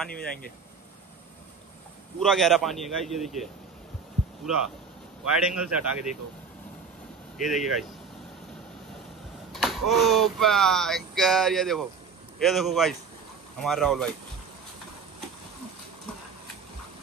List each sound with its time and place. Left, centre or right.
2.1 s speech: centre
5.2 s speech: centre
7.3 s speech: centre
9.5 s speech: centre